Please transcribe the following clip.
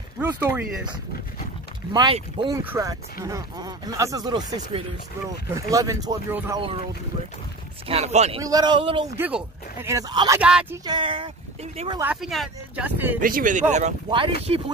Real story is, my bone cracked. You know? And us as little sixth graders, little 11, 12-year-olds, however old we were. It's kind of funny. We let out a little giggle. And it's like, oh my God, teacher! They were laughing at Justin. Did she really do that, bro? Why did she point?